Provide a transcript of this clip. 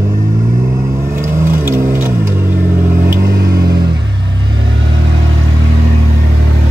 (no speech)